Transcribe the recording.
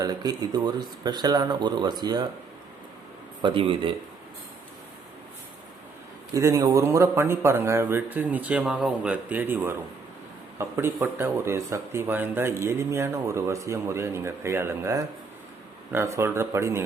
இது ஒரு ஸ்பெஷலான ஒரு வசிய பதிவு. இதை நீங்கள் ஒரு முறை பண்ணி பாருங்கள், வெற்றி நிச்சயமாக உங்களை தேடி வரும். அப்படிப்பட்ட ஒரு சக்தி வாய்ந்த எளிமையான ஒரு வசிய முறையை நீங்கள் கையாளுங்க. நான் சொல்கிறபடி நீங்கள்.